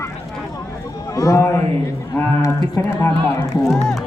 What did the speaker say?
150คะแนนผ่านไปปู